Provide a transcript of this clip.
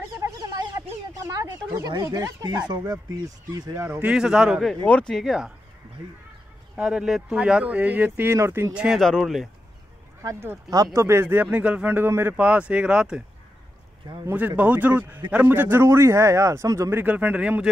से पैसे तुम्हारे हाथ में थमा दे तो मुझे भेज रहा। 30 हो गए, अब 30,000 हो गए। 30,000 हो गए, और चाहिए क्या भाई? अरे ले तू यार, ये 3 और 3 6,000 और ले। हद होती है। आप तो भेज दिए अपनी गर्लफ्रेंड को मेरे पास एक रात। मुझे बहुत जरूरत यार, मुझे जरूरी है यार, समझो मेरी गर्लफ्रेंड नहीं है मुझे।